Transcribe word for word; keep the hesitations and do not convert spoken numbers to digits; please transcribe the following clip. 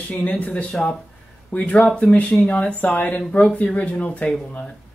Machine into the shop, we dropped the machine on its side and broke the original table nut.